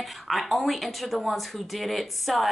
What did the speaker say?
I only entered the ones who did it. So